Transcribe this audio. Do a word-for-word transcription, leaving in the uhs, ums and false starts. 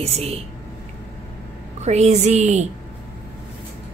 Crazy. Crazy.